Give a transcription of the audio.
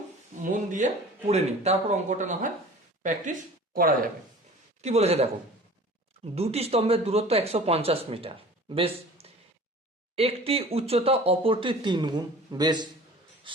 মন দিয়ে পড়ে নিই, তারপর অঙ্কটা না হয় প্র্যাকটিস করা যাবে। কি বলেছে দেখো, দুটি স্তম্ভের দূরত্ব 150 মিটার, বেশ, একটি উচ্চতা অপরটি 3 গুণ, বেশ।